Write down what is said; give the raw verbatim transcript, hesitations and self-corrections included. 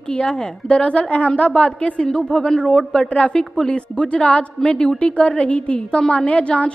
किया है। दरअसल अहमदाबाद के सिंधु भवन रोड पर ट्रैफिक पुलिस गुजरात में ड्यूटी कर रही थी। सामान्य जांच।